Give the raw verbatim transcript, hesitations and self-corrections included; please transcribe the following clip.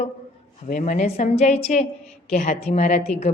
હવે મને સમજાય છે કે હાથી મારાથી.